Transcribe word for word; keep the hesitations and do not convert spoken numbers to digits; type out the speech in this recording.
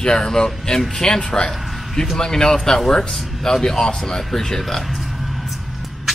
J I Remote M can try it. If you can let me know if that works, that would be awesome. I appreciate that.